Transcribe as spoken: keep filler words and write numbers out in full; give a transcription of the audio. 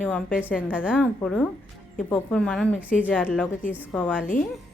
వంపేసాం కదా, ఇప్పుడు ఈ పప్పును మనం మిక్సీ జార్లోకి తీసుకోవాలి.